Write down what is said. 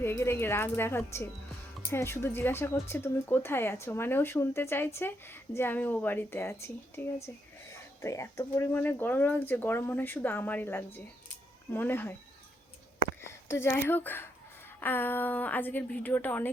রেগে রেগে রাগ দেখাচ্ছে। হ্যাঁ, শুধু জিজ্ঞাসা করছে তুমি কোথায় আছো, মানে ও শুনতে চাইছে যে আমি ও বাড়িতে আছি, ঠিক আছে। তো এত পরিমাণে গরম লাগছে, গরম মনে হয় শুধু আমারই লাগছে মনে হয়। তো যাই হোক, আজকের ভিডিওটা অনেক।